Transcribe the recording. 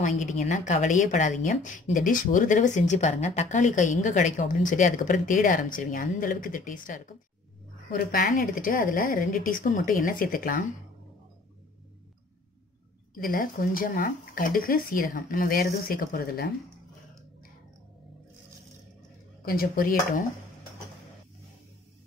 வாங்கிட்டீங்கன்னா கவலையே படாதீங்க. இந்த டிஷ் ஒரு தடவை செஞ்சு பாருங்கள். தக்காளி காய் எங்கே கிடைக்கும் அப்படின்னு சொல்லி அதுக்கப்புறம் தேட ஆரம்பிச்சிருவீங்க. அந்த அளவுக்கு இது டேஸ்ட்டாக இருக்கும். ஒரு பேன் எடுத்துகிட்டு அதில் 2 டீஸ்பூன் மட்டும் எண்ணெய் சேர்த்துக்கலாம். இதில் கொஞ்சமாக கடுகு, சீரகம், நம்ம வேறு எதுவும் சேர்க்க போகிறதில்ல. கொஞ்சம் பொரியட்டும்.